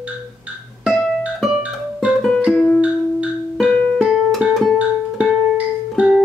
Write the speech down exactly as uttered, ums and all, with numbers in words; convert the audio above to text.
(no speech)